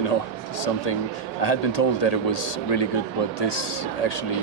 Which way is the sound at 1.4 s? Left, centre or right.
Left.